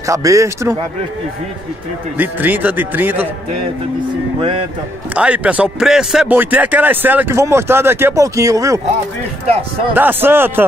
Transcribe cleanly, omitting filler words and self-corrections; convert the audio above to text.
Cabestro. Cabresto de 20, de 35. De 30, de 30. 70, de 50. Aí, pessoal, o preço é bom. E tem aquelas celas que vou mostrar daqui a pouquinho, viu? Ah, bicho da Santa. Da Santa.